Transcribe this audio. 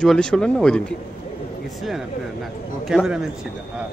44 করলেন না ওই দিন? গেছিলেন আপনারা? না, ও ক্যামেরাম্যান ছিল। হ্যাঁ।